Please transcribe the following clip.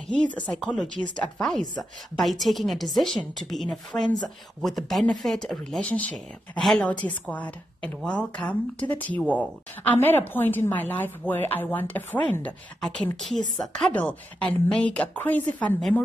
His psychologist advice by taking a decision to be in a friends with benefit relationship. Hello T Squad, and welcome to the Tea World. I'm at a point in my life where I want a friend I can kiss, cuddle, and make a crazy fun memory.